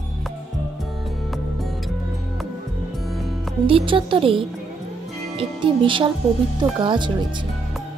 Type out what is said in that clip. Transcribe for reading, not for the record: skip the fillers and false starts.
মন্দির চত্বরেই একটি বিশাল পবিত্র গাছ রয়েছে।